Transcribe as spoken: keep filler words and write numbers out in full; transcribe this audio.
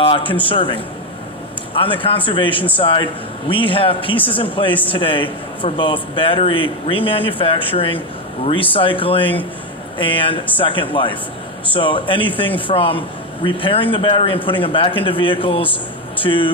Uh, conserving. On the conservation side, we have pieces in place today for both battery remanufacturing, recycling, and second life. So anything from repairing the battery and putting them back into vehicles to